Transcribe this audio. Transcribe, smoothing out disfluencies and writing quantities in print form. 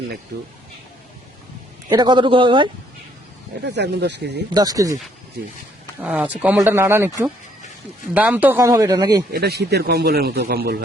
একটু। এটা কতটুকু হবে ভাই? এটা 4 মণ 10 কেজি। 10 কেজি। জি। আচ্ছা, কম্বলটা নাড়ান একটু। দাম তো কম হবে এটা নাকি? এটা শীতের কম্বলের মতো কম্বল।